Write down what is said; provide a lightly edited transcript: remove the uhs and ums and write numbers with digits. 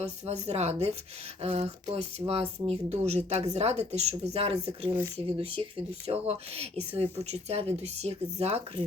Хтось вас зрадив, хтось вас міг дуже так зрадити, що ви зараз закрилися від усіх, від усього і свої почуття від усіх закрили.